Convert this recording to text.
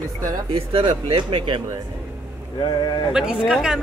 इस तरफ लेफ्ट में कैमरा है। बट इसका कैमरा।